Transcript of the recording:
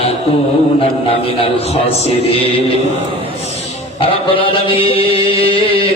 লানাকুনান্না মিনাল খাসিরিন। রব্বুল আলামিন।